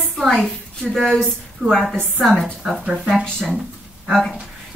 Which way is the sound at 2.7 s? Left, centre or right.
Centre.